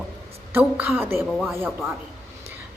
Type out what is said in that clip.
ဒုက္ခတဲ့ဘဝရောက်သွားပြီ။